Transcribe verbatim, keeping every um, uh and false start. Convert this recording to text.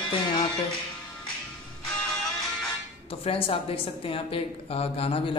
सकते हैं यहाँ पे। तो फ्रेंड्स आप देख सकते हैं यहाँ पे एक गाना भी।